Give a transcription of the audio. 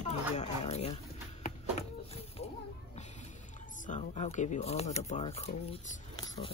In your area. So I'll give you all of the barcodes so